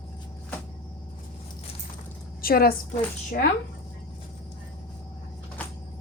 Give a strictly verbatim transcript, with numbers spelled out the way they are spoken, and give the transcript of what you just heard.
Через плече.